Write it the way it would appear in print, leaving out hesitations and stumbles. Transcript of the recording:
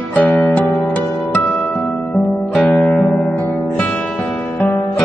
(no speech)